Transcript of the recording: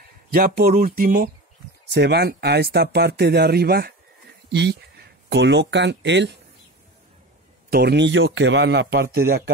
Ya por último se van a esta parte de arriba y colocan el tornillo que va en la parte de acá.